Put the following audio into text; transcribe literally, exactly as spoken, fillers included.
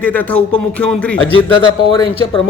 तथा उपमुख्यमंत्री अजितदादा पवार यांच्या प्रमुख.